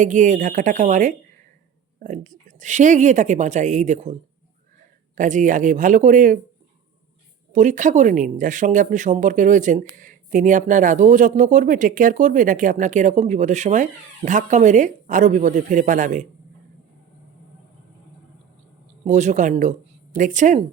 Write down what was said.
গিয়ে ধাক্কা টাক্কা মারে, সে গিয়ে তাকে বাঁচায়। এই দেখুন, কাজেই আগে ভালো করে পরীক্ষা করে নিন যার সঙ্গে আপনি সম্পর্কে রয়েছেন তিনি আপনার আদৌ যত্ন করবে, টেক কেয়ার করবে, নাকি আপনাকে এরকম বিপদের সময় ধাক্কা মেরে আরও বিপদে ফেলে পালাবে। বোঝো কাণ্ড, দেখছেন?